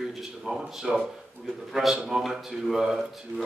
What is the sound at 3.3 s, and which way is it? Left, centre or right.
Speech, right.